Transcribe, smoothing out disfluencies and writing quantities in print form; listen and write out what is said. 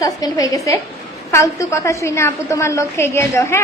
Suspend হয়ে গেছে। ফালতু কথা শুই না আপু, তোমার লক্ষ্যে এগিয়ে যাও। হ্যাঁ।